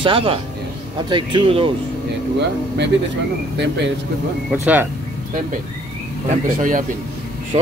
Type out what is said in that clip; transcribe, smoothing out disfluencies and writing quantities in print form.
Cassava. Yeah. I'll take two of those. Yeah, dua. Maybe this one, tempeh is good one. What's that? Tempeh. From the soya bean.